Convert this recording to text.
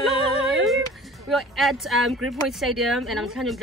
We are at Greenpoint Stadium and I'm trying to.